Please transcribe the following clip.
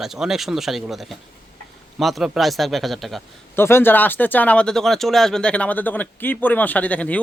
Price. অনেক সুন্দর শাড়িগুলো দেখেন, মাত্র প্রাইস থাকবে 1000 টাকা। তো ফ্রেন্ড, যারা আসতে চান আমাদের দোকানে চলে আসবেন। দেখেন আমাদের দোকানে কী পরিমাণ শাড়ি দেখেন, হিউজ।